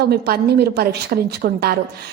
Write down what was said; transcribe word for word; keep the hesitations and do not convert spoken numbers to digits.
మీ పనిని మీరు పరిష్కరించుకుంటారు.